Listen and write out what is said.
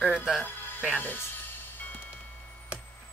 Or the band is.